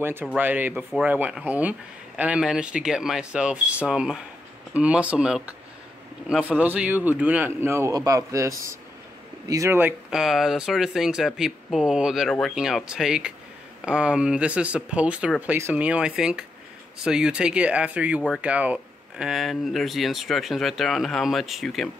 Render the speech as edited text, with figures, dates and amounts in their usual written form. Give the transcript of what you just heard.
Went to Rite Aid before I went home, and I managed to get myself some Muscle Milk. Now, for those of you who do not know about this, these are like the sort of things that people that are working out take. This is supposed to replace a meal, I think. So you take it after you work out, and there's the instructions right there on how much you can